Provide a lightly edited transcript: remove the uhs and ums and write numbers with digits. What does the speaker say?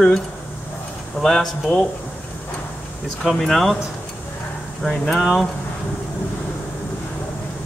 The last bolt is coming out right now.